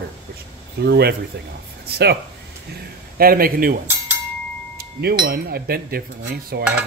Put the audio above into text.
Which threw everything off. So I had to make a new one. New one, I bent differently, so I have